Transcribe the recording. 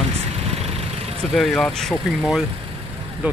It's a very large shopping mall.